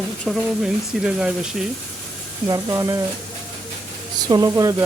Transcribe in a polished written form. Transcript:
ছোটো ববিন ছিঁড়ে যায় বেশি, যার কারণে স্লো করে দেয়।